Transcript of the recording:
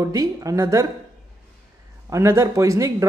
The another poisoning.